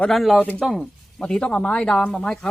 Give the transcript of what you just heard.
ราะฉะนั้นเราจึงต้องบางทีต้องเอาไม้ดามเอาไม้ค้ำ